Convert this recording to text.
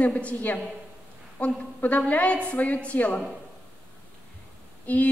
Бытие. Он подавляет свое тело. И